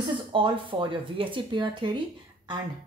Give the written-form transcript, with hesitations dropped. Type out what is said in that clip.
This is all for your VSEPR theory and